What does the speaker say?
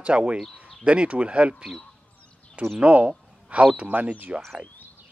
A way, then it will help you to know how to manage your hive.